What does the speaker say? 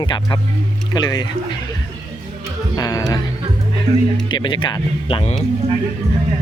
กลับครับ ก็เลย เก็บบรรยากาศหลัง